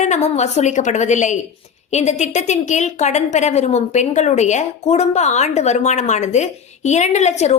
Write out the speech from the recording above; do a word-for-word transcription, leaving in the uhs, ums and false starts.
கட்டணமும் வசூலிக்கப்படுவதில்லை. இந்த திட்டத்தின் கீழ் கடன் பெற விரும்பும் பெண்களுடைய குடும்ப ஆண்டு வருமானமானது இரண்டு லட்சம்.